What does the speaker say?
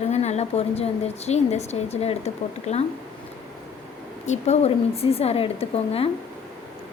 நல்லா பொரிஞ்சு வந்துருச்சு. இந்த ஸ்டேஜில் எடுத்து போட்டுக்கலாம். இப்போ ஒரு மிக்சி சாறை எடுத்துக்கோங்க.